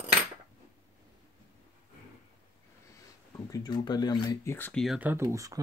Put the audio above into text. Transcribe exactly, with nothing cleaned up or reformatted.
क्योंकि जो पहले हमने एक्स किया था तो उसका।